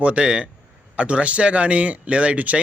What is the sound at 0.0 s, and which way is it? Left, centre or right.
Speech, right.